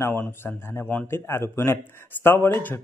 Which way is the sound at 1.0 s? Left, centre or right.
Left.